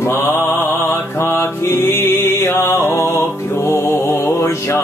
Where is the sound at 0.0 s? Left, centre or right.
Left.